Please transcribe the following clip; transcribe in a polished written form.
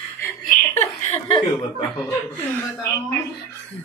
क्यों बताओ?